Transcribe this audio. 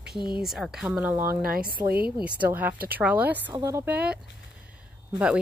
Peas are coming along nicely. We still have to trellis a little bit, but we